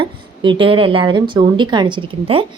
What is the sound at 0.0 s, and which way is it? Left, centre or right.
A woman's voice, right.